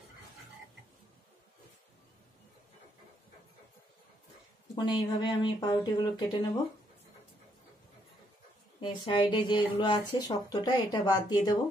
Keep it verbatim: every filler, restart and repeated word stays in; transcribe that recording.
এখন এইভাবে আমি পাউরুটিগুলো কেটে নেব। এই সাইডে যেগুলো আছে শক্তটা, এটা বাদ দিয়ে দেবো।